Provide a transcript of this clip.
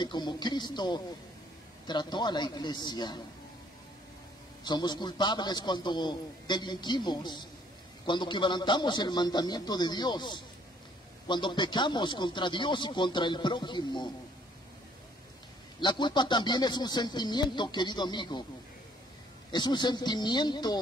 Como Cristo trató a la iglesia. Somos culpables cuando delinquimos, cuando quebrantamos el mandamiento de Dios, cuando pecamos contra Dios y contra el prójimo. La culpa también es un sentimiento, querido amigo. Es un sentimiento.